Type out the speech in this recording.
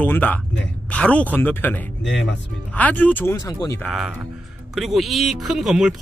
들어온다. 네. 바로 건너편에. 네, 맞습니다. 아주 좋은 상권이다. 그리고 이 큰 건물.